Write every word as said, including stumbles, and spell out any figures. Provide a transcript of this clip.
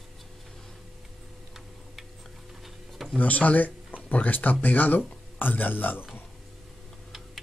No sale porque está pegado al de al lado.